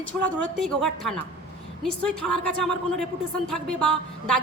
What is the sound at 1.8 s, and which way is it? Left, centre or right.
Speech, centre.